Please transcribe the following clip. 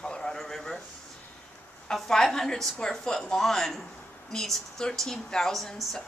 Colorado River. A 500 square foot lawn needs 13,000